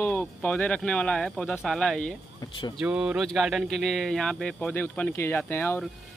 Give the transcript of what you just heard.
पौधे रखने वाला है, पौधाशाला है ये। अच्छा। जो रोज गार्डन के लिए यहाँ पे पौधे उत्पन्न किए जाते हैं और।